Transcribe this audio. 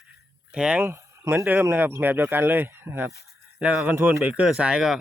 แผงเหมือนเดิมนะครับ แบบเดียวกันเลยนะครับ แล้วก็ control เบรกเกอร์สายก็